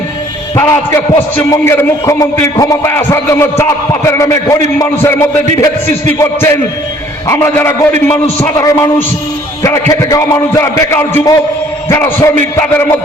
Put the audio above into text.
তারা আজকে পশ্চিমবঙ্গের মুখ্যমন্ত্রী ক্ষমতায় আসার জন্য জাত পাতের নামে গরিব মানুষের মধ্যে বিভেদ সৃষ্টি করছেন। আমরা যারা গরিব মানুষ, সাধারণ মানুষ, যারা খেটে খাওয়া মানুষ, যারা বেকার যুবক, যারা শ্রমিক, তাদের মধ্যে।